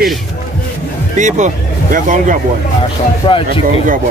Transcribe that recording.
People, we are gonna grab one. Some fried chicken. Grab one.